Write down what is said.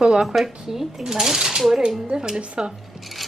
Coloco aqui, tem mais cor ainda, olha só.